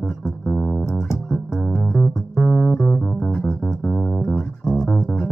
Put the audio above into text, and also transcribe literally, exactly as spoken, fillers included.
(no speech)